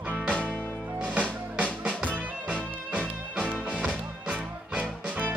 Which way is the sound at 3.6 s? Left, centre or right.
Centre.